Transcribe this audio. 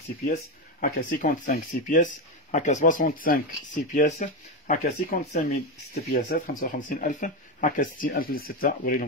Six pièces، هكا 55 six pièces، هكا 65 six pièces، هكا 55 mille 6 بياسات، 55,000، هكا 60,000 للستة. وريلهم.